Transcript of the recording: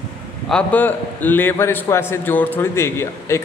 अब लेबर इसको ऐसे जोर थोड़ी देगी, एक।